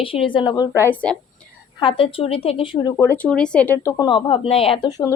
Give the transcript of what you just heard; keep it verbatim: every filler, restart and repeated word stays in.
বেশি রিজনেবল প্রাইসে। হাতের চুড়ি থেকে শুরু করে চুড়ি সেটের তো কোনো অভাব নাই, এত সুন্দর।